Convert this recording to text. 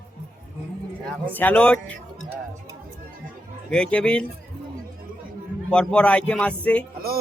Salad, vegetable, পরপর item আসছে।